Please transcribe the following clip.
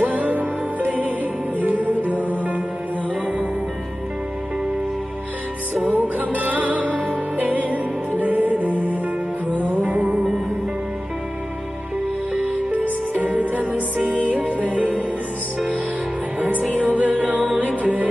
One thing you don't know. So come on and let it grow. 'Cause every time I see your face, reminds me of a lonely place.